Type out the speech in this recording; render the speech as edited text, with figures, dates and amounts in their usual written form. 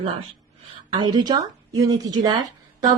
Ayrıca yöneticiler.